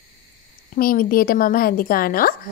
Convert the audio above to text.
මේ විදියට මම හැඳි ගානවා.